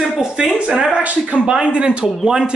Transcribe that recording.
Simple things, and I've actually combined it into one.